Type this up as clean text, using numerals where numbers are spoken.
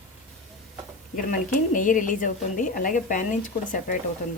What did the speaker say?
ఇక్కడ మనకి నెయ్యి రిలీజ్ అవుతుంది, అలాగే ప్యాన్ నుంచి కూడా సెపరేట్ అవుతుంది.